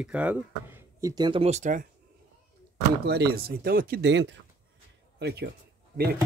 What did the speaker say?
E tenta mostrar com clareza. Então aqui dentro, olha aqui, ó, bem aqui.